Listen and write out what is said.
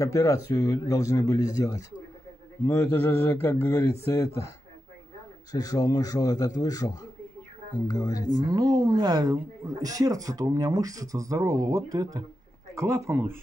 Операцию должны были сделать. Но это же, как говорится, это... Шишел-мышел, этот вышел, как говорится. Ну, у меня сердце-то, у меня мышцы-то здоровые. Вот это. Клапан.